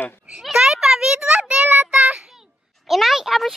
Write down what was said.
Kaj pa vidva delata? Naj, a boš